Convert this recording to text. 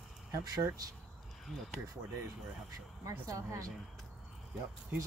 Hemp shirts. You know, 3 or 4 days wear a hemp shirt. Marcel That's amazing. Hemp. Yep. He's